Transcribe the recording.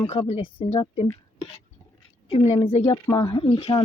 Kabul etsin Rabbim. Cümlemize yapma imkanı.